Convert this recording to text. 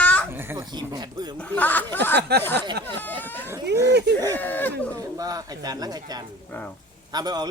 ก็ขีดแบบเพื่อมันด้วยว่าอาจารย์ลังอาจารย์ อ้าว ทำไปออก